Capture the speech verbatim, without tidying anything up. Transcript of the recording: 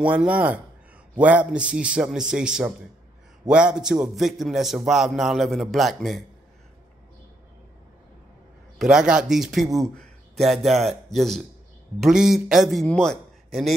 One line. What happened to see something to say something? What happened to a victim that survived nine eleven, a black man? But I got these people that, that just bleed every month and they